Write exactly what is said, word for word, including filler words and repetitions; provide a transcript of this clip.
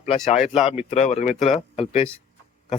आपला शाळेतला मित्र, वर्गमित्र अल्पेश.